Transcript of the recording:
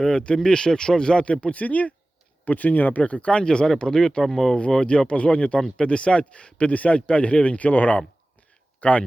Тим більше, якщо взяти по ціні, наприклад, канді зараз продають там в діапазоні там 50-55 гривень кілограм. Канді.